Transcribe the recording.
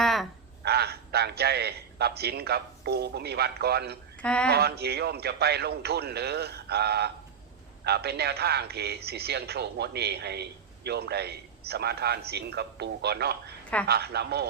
ะ ตั้งใจรับศีลกับปู่บ่มีวัดก่อน ค่ะ ก่อนที่โยมจะไปลงทุนหรือเป็นแนวทางที่สิเสี่ยงโชคงวดนี้ให้โยมได้สมาทานศีลกับปู่ก่อนเนาะ ค่ะ นะโม